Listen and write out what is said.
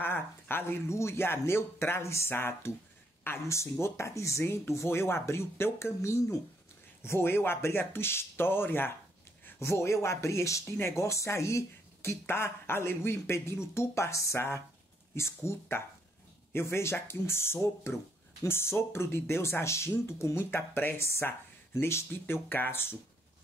Aleluia, neutralizado. Aí o Senhor está dizendo: vou eu abrir o teu caminho, vou eu abrir a tua história, vou eu abrir este negócio aí que está, aleluia, impedindo tu passar. Escuta, eu vejo aqui um sopro de Deus agindo com muita pressa neste teu caso.